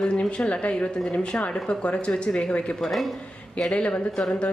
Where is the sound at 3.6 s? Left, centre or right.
Left.